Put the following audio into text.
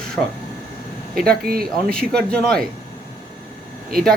এটা কি অনস্বীকার্য নয়? এটা।